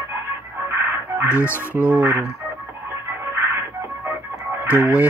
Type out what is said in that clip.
This floor, the